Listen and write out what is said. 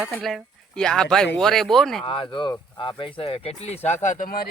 એ આ ભાઈ ઓરે બહુ ને. આ જો, આ પૈસા કેટલી શાખા તમારી.